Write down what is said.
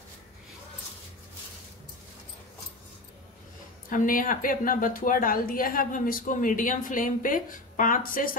हमने यहाँ पे अपना बथुआ डाल दिया है। अब हम इसको मीडियम फ्लेम पे 5 से